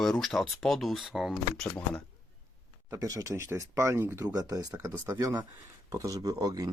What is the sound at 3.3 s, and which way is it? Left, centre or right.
Speech, right.